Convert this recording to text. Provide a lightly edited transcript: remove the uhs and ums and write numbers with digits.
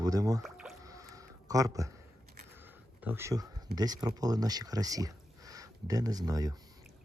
Будемо карпи. Так що десь пропали наші карасі. Де, не знаю.